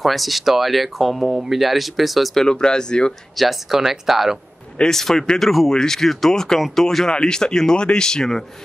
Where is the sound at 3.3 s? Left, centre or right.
Centre.